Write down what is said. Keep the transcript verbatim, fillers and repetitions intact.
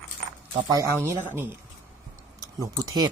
ต่อไปเอาอย่างนี้แล้วกันนี่ หลวงปู่เทศ